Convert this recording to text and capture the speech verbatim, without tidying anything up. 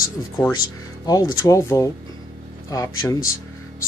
Of course, all the twelve volt options.